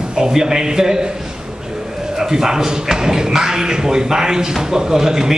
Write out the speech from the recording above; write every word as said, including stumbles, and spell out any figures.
Ovviamente eh, Pivano sostenne che mai e poi mai ci fu qualcosa di meno.